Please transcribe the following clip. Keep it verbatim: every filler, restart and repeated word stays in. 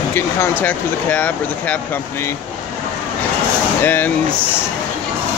Get in contact with the cab or the cab company and